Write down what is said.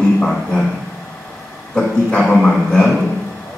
Dipanggang. Ketika memanggang.